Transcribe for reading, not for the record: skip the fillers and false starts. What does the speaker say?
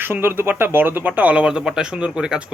সুন্দর দুপাট্টা, বড় dupatta, all over dupatta সুন্দর করে কাজ।